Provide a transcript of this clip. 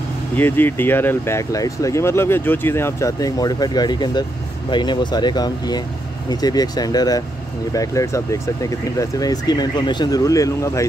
ये जी DRL back lights लगी, मतलब कि जो चीज़ें आप चाहते हैं एक मॉडिफाइड गाड़ी के अंदर भाई ने वो सारे काम किए हैं। नीचे भी एक्सटेंडर है, ये बैक लाइट्स आप देख सकते हैं कितनी इंप्रेसिव है। इसकी मैं इन्फॉर्मेशन ज़रूर ले लूँगा भाई।